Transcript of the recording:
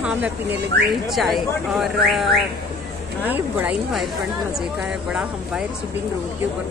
हाँ, मैं पीने लगी हूँ चाय और ये बड़ा इन्वायरमेंट मज़े का है बड़ा। हम बाहर सिटिंग रोड के ऊपर।